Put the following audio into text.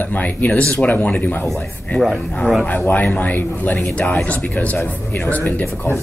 My, you know, this is what I want to do my whole life. And, Right. Why am I letting it die just because I've, you know, it's been difficult?